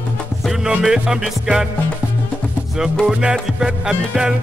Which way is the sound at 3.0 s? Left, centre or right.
Centre.